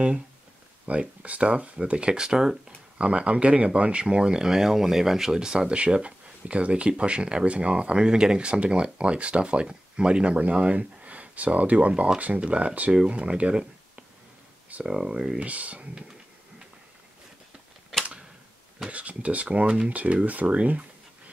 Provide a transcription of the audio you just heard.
Like stuff that they kickstart. I'm getting a bunch more in the mail when they eventually decide to ship, because they keep pushing everything off. I'm even getting something like stuff like Mighty Number 9. So I'll do unboxing to that too when I get it. So there's disc 1, 2, 3.